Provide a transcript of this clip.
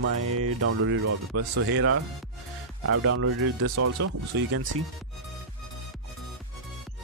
My downloaded wallpapers. So here are, I've downloaded this also, so you can see.